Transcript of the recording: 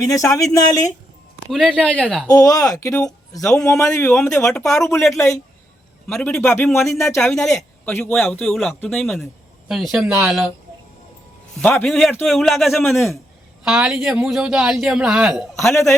ભાભીને સાવી જ ના આલી. બુલેટ લેવા જતા. ઓહો, કીધું જવું મોમાની વિવાહમાં તે વટ પારું બુલેટ લઈ. મારી બેટી ભાભી મોની જ ના, ચાવી ના લે. કશું કોઈ આવતું એવું લાગતું નહીં મને. પણ શેમ ના હાલ? ભાભીનું હેડતું એવું લાગે છે મને. હાલી જે, હું જઉં તો હાલી જે હમણાં હાલ. હાલે તો.